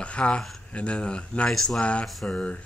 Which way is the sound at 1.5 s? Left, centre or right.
Centre.